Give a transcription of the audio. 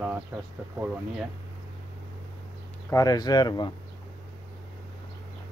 La această colonie ca rezervă.